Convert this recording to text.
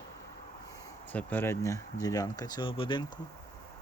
Це передня ділянка цього будинку.